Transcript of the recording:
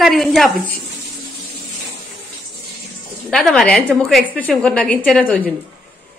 ಒಂಜಿ ಆಪುಜಿ ದಾದ ಮಾರೆ ಅಂಚ ಮುಖ ಎಕ್ಸ್ಪ್ರೆಷನ್ ಕೊರ್ನಾಗ ಇಂಚನ ತೋಜುನು.